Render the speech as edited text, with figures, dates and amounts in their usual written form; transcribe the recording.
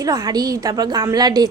হাঁড়ি, তারপর গামলা।